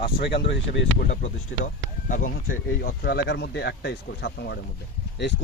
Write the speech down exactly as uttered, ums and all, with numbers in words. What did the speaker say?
আশ্রয়কেন্দ্র হিসেবে স্কুলটা প্রতিষ্ঠিত এবং হচ্ছে এই অত্র এলাকার মধ্যে একটা স্কুল, সাত নং ওয়ার্ডের মধ্যে এই স্কুল।